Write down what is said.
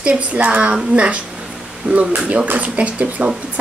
Aștepți la nașpa, nu mediocră, să te aștepți la o pizza.